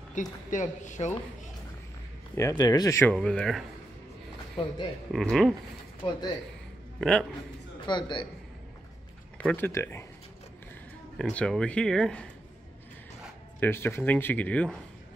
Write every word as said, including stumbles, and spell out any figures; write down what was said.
Did they have shows? Yeah, there is a show over there. For the day. Mm-hmm. For the day. Yep. For the day. For today. And so over here, there's different things you could do.